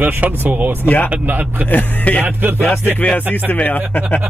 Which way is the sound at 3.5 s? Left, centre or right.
Left.